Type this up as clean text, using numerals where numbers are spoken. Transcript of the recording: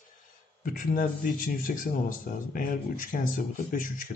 Bütünler dediği için 180 olması lazım. Eğer bu üçgense bu da 5 üçgen.